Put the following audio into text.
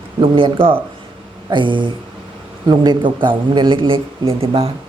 โรงเรียนก็ ไอ โรงเรียนเก่าๆโรงเรียนเล็ก ๆ เรียนที่บ้าน